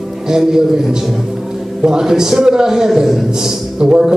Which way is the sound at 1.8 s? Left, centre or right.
Centre.